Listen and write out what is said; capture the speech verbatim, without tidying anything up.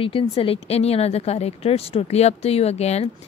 You can select any another character, it's totally up to you again.